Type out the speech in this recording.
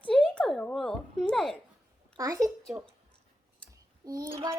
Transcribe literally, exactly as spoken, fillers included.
질겨요. 근데 맛있죠. 이번에.